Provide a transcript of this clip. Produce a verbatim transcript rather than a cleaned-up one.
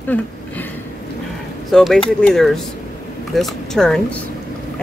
So basically there's this turns.